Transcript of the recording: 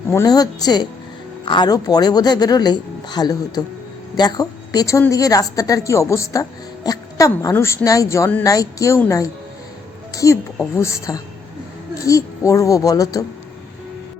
মনে হচ্ছে আরও পরে বোধহয় বেরোলে ভালো হতো। দেখো পেছন দিকে রাস্তাটার কি অবস্থা, একটা মানুষ নাই, জন নাই, কেউ নাই, কি অবস্থা, কি করব বলো তো।